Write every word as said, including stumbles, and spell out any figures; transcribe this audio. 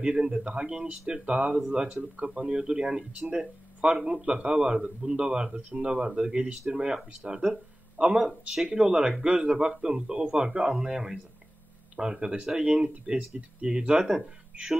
Birinde daha geniştir, daha hızlı açılıp kapanıyordur. Yani içinde fark mutlaka vardır. Bunda vardır, şunda vardır, geliştirme yapmışlardır. Ama şekil olarak gözle baktığımızda o farkı anlayamayız arkadaşlar. Yeni tip, eski tip diye zaten şunu.